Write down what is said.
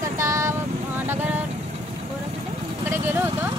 करता नगर कडे गेलो होतो.